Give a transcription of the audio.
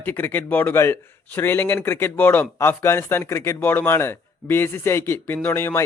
മറ്റ് ക്രിക്കറ്റ് ബോർഡുകൾ. ശ്രീലങ്കൻ ക്രിക്കറ്റ് ബോർഡും അഫ്ഗാനിസ്ഥാൻ ക്രിക്കറ്റ് ബോർഡുമാണ് BCCIക്ക് പിന്തുണയുമായി.